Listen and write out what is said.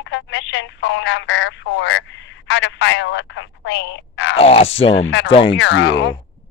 Commission phone number for how to file a complaint. Awesome. Federal Thank Bureau. You.